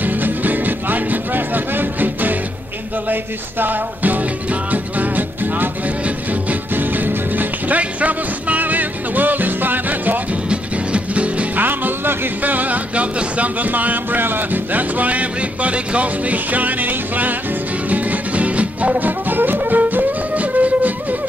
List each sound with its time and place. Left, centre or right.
0.0 s music: right
6.7 s music: right
10.5 s music: right
11.5 s music: right